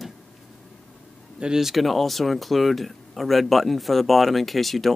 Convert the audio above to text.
It is going to also include a red button for the bottom in case you don't